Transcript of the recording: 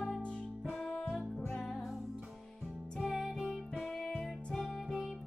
Touch the ground. Teddy bear, teddy.